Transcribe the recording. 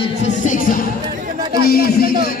To 6. Easy.